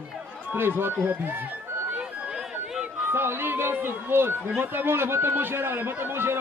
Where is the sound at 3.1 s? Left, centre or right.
Right.